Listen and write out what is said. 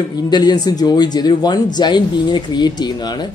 ഇന്റലിജൻസും join ചെയ്ത് ഒരു one giant ബീയിങ്ങിനെ create ചെയ്യുന്നതാണ്.